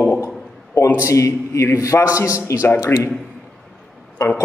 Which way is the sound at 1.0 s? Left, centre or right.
Left.